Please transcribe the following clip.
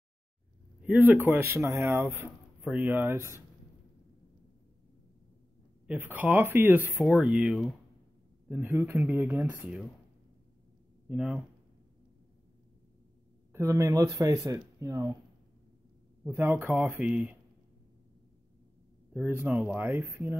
Here's a question I have for you guys. If coffee is for you, then who can be against you? You know? Because, I mean, let's face it, without coffee, there is no life, you know?